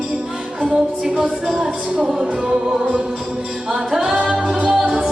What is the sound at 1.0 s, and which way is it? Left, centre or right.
Music, right.